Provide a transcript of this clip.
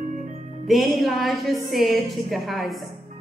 Then Elijah said to Gehazi,